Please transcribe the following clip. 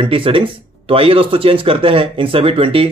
20 settings. तो आइए दोस्तों चेंज करते हैं इन सभी 20